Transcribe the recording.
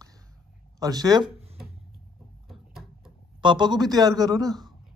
अर्शिव, पापा को भी तैयार करो ना।